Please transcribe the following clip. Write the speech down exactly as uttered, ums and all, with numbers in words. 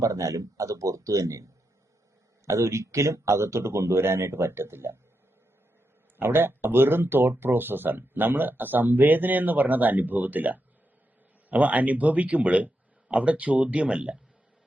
പറഞ്ഞാലും അത് പുറത്തു തന്നെയാണ്. അതൊരിക്കലും അകത്തോട്ട് കൊണ്ടുവരാനായിട്ട് പറ്റത്തില്ല. അവിടെ വെറും തോട്ട് പ്രോസസ്സാണ്. നമ്മൾ സംവേദന എന്ന് പറഞ്ഞത് അനുഭവത്തിലാണ്. അപ്പൊ അനുഭവിക്കുമ്പോൾ അവിടെ ചോദ്യമല്ല.